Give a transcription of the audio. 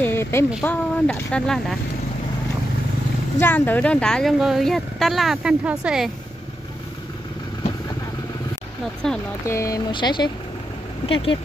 Bé một bao đã ta là đã ra tới đó đã cho người ta là tan thao xe nó sao nó chơi một cái xe cái.